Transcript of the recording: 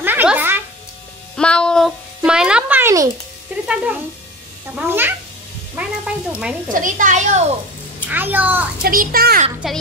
Terus mau main apa ini? Cerita dong. Mau main apa itu? Main itu. Cerita ayo. Ayo. Cerita.